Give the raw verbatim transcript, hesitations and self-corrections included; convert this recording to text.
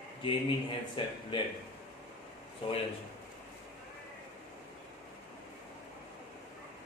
Gaming headset L E D. So ayan siya.